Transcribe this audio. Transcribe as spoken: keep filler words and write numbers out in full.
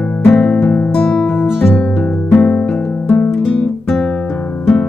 (no speech)